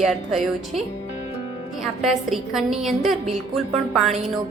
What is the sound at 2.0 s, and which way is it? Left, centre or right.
A woman's voice, centre.